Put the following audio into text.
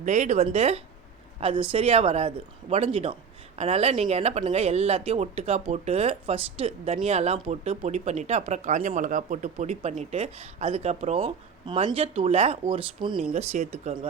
Blade வந்து அது சரியாக வராது, உடஞ்சிடும். அதனால் நீங்கள் என்ன பண்ணுங்கள், எல்லாத்தையும் ஒட்டுக்காக போட்டு ஃபஸ்ட்டு தனியாலாம் போட்டு பொடி பண்ணிவிட்டு, அப்புறம் காஞ்ச மிளகா போட்டு பொடி பண்ணிவிட்டு, அதுக்கப்புறம் மஞ்சத்தூளை ஒரு ஸ்பூன் நீங்கள் சேர்த்துக்கோங்க.